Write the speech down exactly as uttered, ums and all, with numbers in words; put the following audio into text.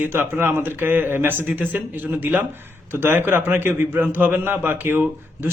যেহেতু আপনারা আমাদেরকে মেসেজ দিতেছেন, এই জন্য দিলাম। তো দয়া করে আপনারা কেউ বিভ্রান্ত হবেন না বা কেউ।